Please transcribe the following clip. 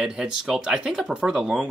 Head sculpt. I think I prefer the longer